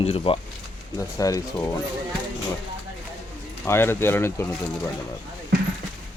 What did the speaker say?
ரூபா இந்த சாரீஸ் ஒவ்வொன்று. 1795 ரூபா இந்த மாதிரி.